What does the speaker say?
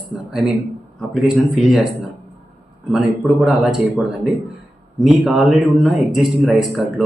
I mean application fill చేస్తున్నారు. మనం ఎప్పుడు కూడా అలా చేయకూడదండి. మీకు ఆల్రెడీ ఉన్న ఎగ్జిస్టింగ్ రైస్ కార్డులో.